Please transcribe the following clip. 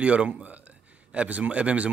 Biliyorum hepimizin.